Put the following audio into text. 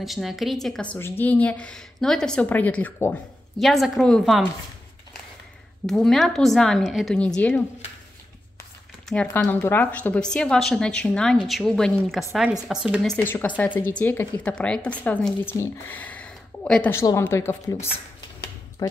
Начиная критика, суждение, но это все пройдет легко. Я закрою вам двумя тузами эту неделю и арканом дурак, чтобы все ваши начинания, чего бы они ни касались, особенно если еще касается детей, каких-то проектов, связанных с детьми, это шло вам только в плюс.